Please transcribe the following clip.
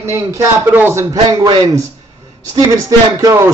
Lightning, Capitals, and Penguins. Steven Stamkos,